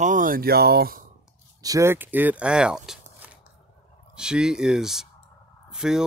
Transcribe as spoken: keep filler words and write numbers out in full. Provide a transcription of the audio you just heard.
Pond, y'all. Check it out. She is filled.